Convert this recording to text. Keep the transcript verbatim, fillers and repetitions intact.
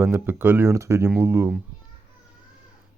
Ben de Pekka ile yanıt vereyim oğlum.